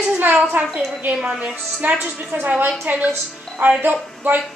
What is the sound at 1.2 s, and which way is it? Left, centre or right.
Speech, right.